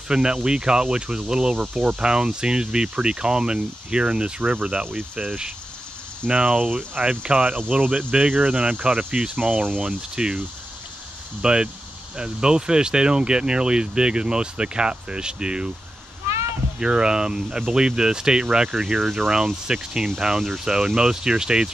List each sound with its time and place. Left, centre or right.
0.1 s speech: centre; by 7.1 s right
7.4 s speech: right
8.1 s speech: right
9.8 s speech: right
11.4 s speech: right
16.8 s speech: right